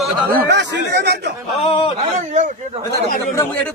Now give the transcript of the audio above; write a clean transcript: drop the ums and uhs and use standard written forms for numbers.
ପୁରା।